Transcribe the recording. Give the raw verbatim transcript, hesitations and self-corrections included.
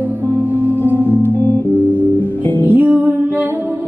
And you were never.